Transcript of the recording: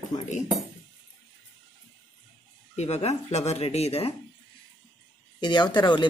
ಮಾಡಿ. ಇವಾಗ flower ready ಇದೆ. ಇದು ಯಾವ ಥರ ಹೊಲಿ.